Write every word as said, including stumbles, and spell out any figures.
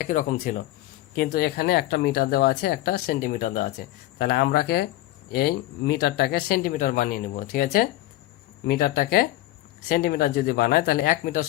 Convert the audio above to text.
একই রকম ছিল, কিন্তু এখানে একটা মিটার দেওয়া আছে, একটা সেন্টিমিটার দেওয়া আছে। তাহলে আমরাকে এই মিটারটাকে সেন্টিমিটার বানিয়ে নেব, ঠিক আছে? মিটারটাকে সেন্টিমিটার যদি বানাই, তাহলে এক মিটার।